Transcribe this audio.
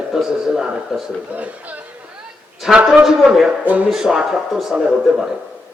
একটা শেষ হলে আরেকটা শুরু করে। ছাত্র জীবনে 1978 সালে হতে পারে।